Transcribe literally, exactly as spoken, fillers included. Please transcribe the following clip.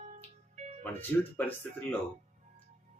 మన జీవిత పరిస్థితుల్లో.